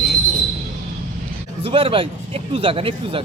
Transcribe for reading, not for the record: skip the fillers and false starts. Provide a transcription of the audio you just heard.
জুবাইর ভাই একটু জাগান, একটু জাগান।